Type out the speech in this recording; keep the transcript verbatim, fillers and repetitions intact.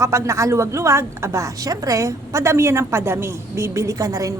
Kapag nakaluwag-luwag, aba, syempre, padami yan ng padami. Bibili ka na rin.